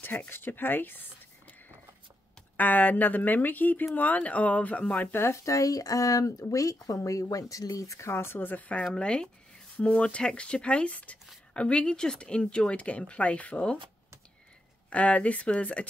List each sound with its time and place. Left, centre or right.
0.0 s speech: left
2.5 s speech: left
5.1 s speech: left
6.2 s speech: left
8.1 s speech: left
8.9 s speech: centre
14.9 s speech: left